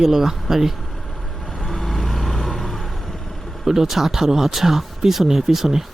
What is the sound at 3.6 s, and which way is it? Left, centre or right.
Speech, centre.